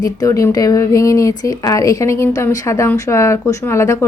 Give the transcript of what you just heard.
দ্বিতীয় ডিমটা এভাবে ভেঙে নিয়েছি। আর এখানে কিন্তু আমি সাদা অংশ আর কুসুম আলাদা।